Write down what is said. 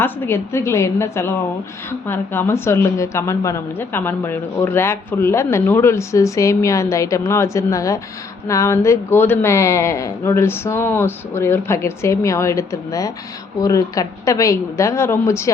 மாதத்துக்கு எத்தனை கிலோ எண்ணெய் செலவாகும் மறக்காமல் சொல்லுங்கள். கமெண்ட் பண்ண முடிஞ்சால் கமெண்ட் பண்ணிவிடுங்க. ஒரு ரேக் ஃபுல்லாக இந்த நூடுல்ஸு, சேமியா இந்த ஐட்டம்லாம் வச்சுருந்தாங்க. நான் வந்து கோதுமை நூடுல்ஸும் ஒரே ஒரு பாக்கெட் சேமியாவும் எடுத்திருந்தேன். ஒரு கட்டை பை தாங்க ரொம்பிச்சு.